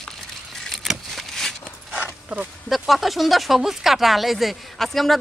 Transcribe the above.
দেখ কত সুন্দর সবুজ কাঁঠাল। এই যে আজকে আমরা।